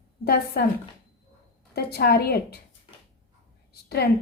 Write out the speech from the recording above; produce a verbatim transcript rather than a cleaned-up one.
The Sun, the Chariot, Strength.